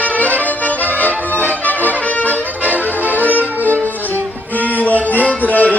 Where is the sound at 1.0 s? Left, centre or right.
Left.